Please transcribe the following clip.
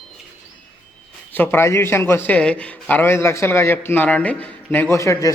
So praise విషయానికి వస్తే 65 లక్షలుగా చెప్తున్నారండి. నెగోషియేట్.